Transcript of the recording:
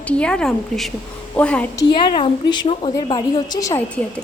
টিয়া রামকৃষ্ণ। ও হ্যাঁ, টিয়া রামকৃষ্ণ, ওদের বাড়ি হচ্ছে সাঁইথিয়াতে।